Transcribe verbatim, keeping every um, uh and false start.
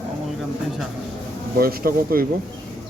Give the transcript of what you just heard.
অমলকান্তি সাহা। বয়সটা কত হইব?